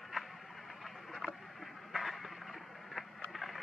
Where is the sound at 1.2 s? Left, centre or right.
Centre.